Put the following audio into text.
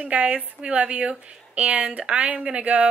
Guys, we love you, and I am gonna go.